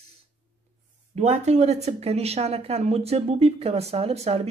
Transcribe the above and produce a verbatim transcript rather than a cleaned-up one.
دواتر وەرە چ بکە؟ نیشانەکان موجب بوو بی بکە بە سالب، سالب.